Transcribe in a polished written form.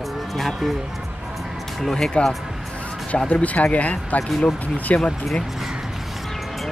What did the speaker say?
यहाँ पे लोहे का चादर बिछाया गया है ताकि लोग नीचे मत गिरे।